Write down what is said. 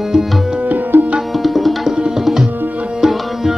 (no speech)